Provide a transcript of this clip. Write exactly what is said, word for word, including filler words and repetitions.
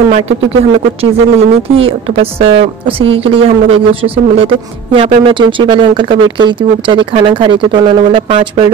Market, क्योंकि हमें कुछ चीज़ें लेनी थी, तो बस उसी के लिए हम लोग एक दूसरे से मिले थे। यहाँ पर मैं चिंची वाले अंकल का वेट करी थी, वो बेचारे खाना खा रहे थे, तो उन्होंने बोला पाँच।